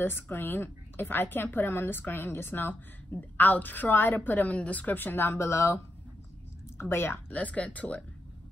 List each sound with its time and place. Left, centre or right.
0.0 s a woman's voice: left
6.8 s a woman's voice: left; by 8.0 s centre